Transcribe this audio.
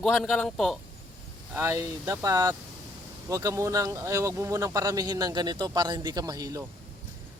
Baguhan ka lang po, ay dapat wag mo munang paramihin ng ganito para hindi ka mahilo.